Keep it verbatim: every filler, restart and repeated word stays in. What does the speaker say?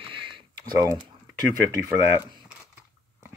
So two fifty for that.